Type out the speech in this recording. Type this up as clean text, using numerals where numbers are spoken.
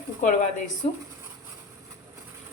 ઉકળવા દઈશું.